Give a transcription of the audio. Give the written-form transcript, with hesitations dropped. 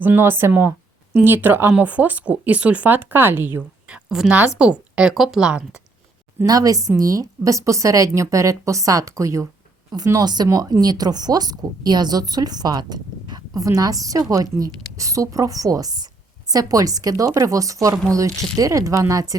Вносимо нітроамофоску і сульфат калію. В нас був екоплант. Навесні, безпосередньо перед посадкою, вносимо нітрофоску і азотсульфат. В нас сьогодні супрофос. Це польське добриво з формулою 4, 12.